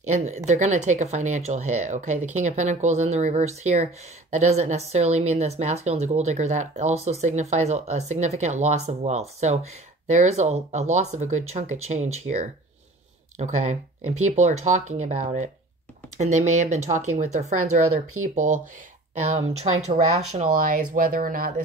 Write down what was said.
And they're going to take a financial hit, okay? The King of Pentacles in the reverse here. That doesn't necessarily mean this masculine's a gold digger. That also signifies a significant loss of wealth. So there is a loss of a good chunk of change here, okay? And people are talking about it. And they may have been talking with their friends or other people, trying to rationalize whether or not this